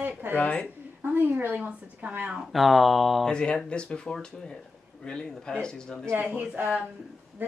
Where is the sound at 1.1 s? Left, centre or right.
Right.